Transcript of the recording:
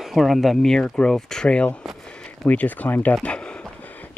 We're on the Muir Grove Trail. We just climbed up.